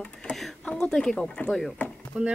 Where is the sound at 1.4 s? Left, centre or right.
Left.